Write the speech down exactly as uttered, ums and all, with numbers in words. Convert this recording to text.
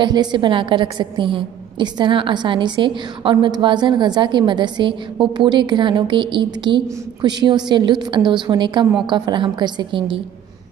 पहले से बनाकर रख सकती हैं। इस तरह आसानी से और मुतवाज़न ग़िज़ा की मदद से वो पूरे घरानों के ईद की खुशियों से लुत्फ़ अंदोज़ होने का मौका फ़राहम कर सकेंगी।